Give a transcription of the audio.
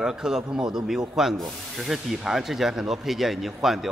磕磕碰碰我都没有换过，只是底盘之前很多配件已经换掉。